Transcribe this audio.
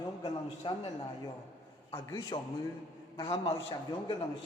Guiqlanq shar naeqlaf yawq. Aqguir shawq muir, ngaq ha maf-euq shaqbymr guiqlanq.